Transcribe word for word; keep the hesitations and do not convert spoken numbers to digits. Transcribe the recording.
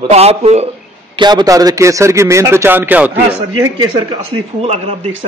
तो आप क्या बता रहे थे, केसर की मेन पहचान क्या होती है? हाँ सर, यह है केसर का असली फूल, अगर आप देख सकते।